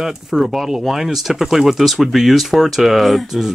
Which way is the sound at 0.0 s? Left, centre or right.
Centre.